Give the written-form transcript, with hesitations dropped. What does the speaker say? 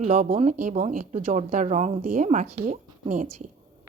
লবণ এবং একটু জর্দার রং দিয়ে মাখিয়ে নিয়েছি।